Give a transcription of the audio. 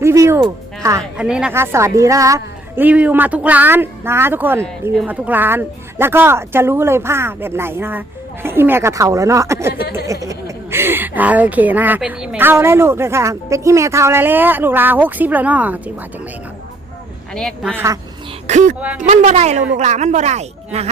รีวิวค่ะ อันนี้นะคะ สวัสดีนะคะ รีวิวมาทุกร้านนะคะ ทุกคนรีวิวมาทุกร้าน แล้วก็จะรู้เลยผ้าแบบไหนนะคะ อีแม่กระเทาแล้วเนาะ โอเคนะคะ เป็นอีเมล เอาเลยลูกเลยค่ะ เป็นอีแม่เทาแล้วแหละลูกลา60แล้วเนาะที่ว่าจังไหนเนาะ อันนี้ นะคะ คือมันบ่ได้แล้วลูกหลามันบ่ได้นะคะ